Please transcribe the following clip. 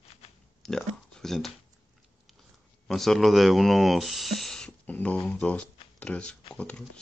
Ya, suficiente. Vamos a hacerlo de unos 1, 2, 3, 4,